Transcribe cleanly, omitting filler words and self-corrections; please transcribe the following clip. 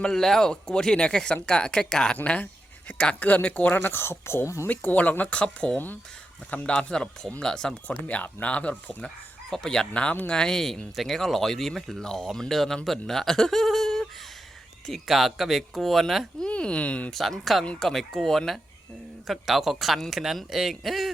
มันแล้วกลัวที่ไหนแค่สังกะแค่กากนะแค่กากเกินไม่กลัวแล้วนะครับผมไม่กลัวหรอกนะครับผมมาทำดามสำหรับผมละสำหรับคนที่ไม่อาบน้ำสำหรับผมนะเพราะประหยัดน้ำไงแต่ไงก็หล่ออยู่ดีไหมหล่อเหมือนเดิมนะเพื่อนนะ ขี้กากก็ไม่กลัวนะ สังคังก็ไม่กลัวนะ ข้าเก๋าเขาคันแค่นั้นเอง